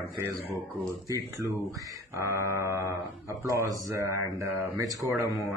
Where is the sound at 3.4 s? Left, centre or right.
Right.